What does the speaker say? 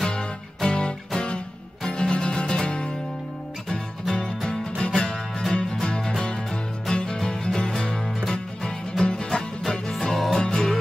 (no speech)